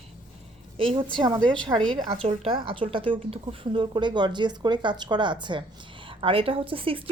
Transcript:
এই হচ্ছে আমাদের শাড়ির আঁচলটা। আঁচলটাতেও কিন্তু খুব সুন্দর করে গর্জিয়াস করে কাজ করা আছে। আর এটা হচ্ছে 60।